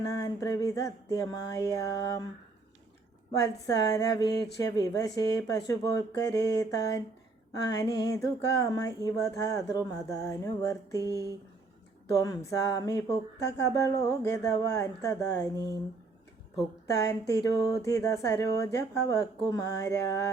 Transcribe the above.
പ്രവിതത്യമായാം. വത്സാനവീക്ഷ്യ വിവശേ പശുപോൽക്കരേ താൻ ആനേതു കാമ ഇവ ധാതൃമതാനുവർത്തി. ത്വം സാമി ഭുക്തകബളോ ഗതവാൻ തദാനീം ഭുക്താൻ തിരോധിത സരോജഭവകുമാരാ.